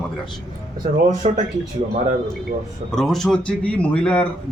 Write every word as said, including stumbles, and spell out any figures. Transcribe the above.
আমাদের আসে। আচ্ছা, রহস্যটা কি ছিল, মারার রহস্য? রহস্য হচ্ছে কি, মহিলার।